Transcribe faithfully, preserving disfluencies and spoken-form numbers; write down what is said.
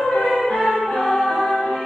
Remember.